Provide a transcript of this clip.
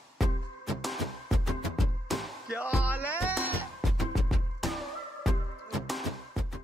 क्या हाल है?